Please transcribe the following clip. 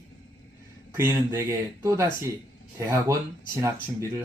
그이는 내게 또다시 대학원 진학 준비를